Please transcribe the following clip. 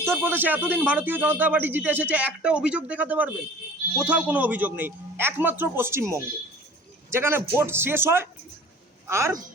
উত্তরপ্রদেশে এতদিন ভারতীয় জনতা পার্টি জিতে এসেছে, একটা অভিযোগ দেখাতে পারবেন? কোথাও কোনো অভিযোগ নেই। একমাত্র পশ্চিমবঙ্গ, যেখানে ভোট শেষ হয় আর।